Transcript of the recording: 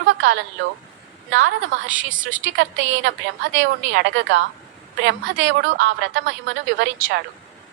పూర్వకాలంలో నారద మహర్షి సృష్టికర్తయైన బ్రహ్మదేవుణ్ణి అడగగా బ్రహ్మదేవుడు ఆ వ్రత మహిమను వివరించాడు.